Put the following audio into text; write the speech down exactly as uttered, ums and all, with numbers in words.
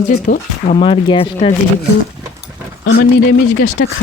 যেত। আমার গ্যাসটা যেহেতু আমার নিরামিষ গ্যাসটা।